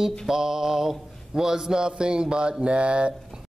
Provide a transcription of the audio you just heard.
Ball was nothing but net.